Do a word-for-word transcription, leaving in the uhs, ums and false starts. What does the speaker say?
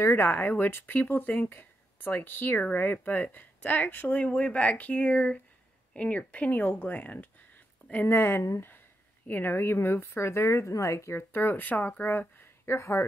Third eye, which people think it's like here, right? But it's actually way back here in your pineal gland. And then, you know, you move further, like your throat chakra, your heart.